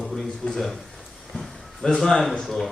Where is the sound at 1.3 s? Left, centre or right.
Centre.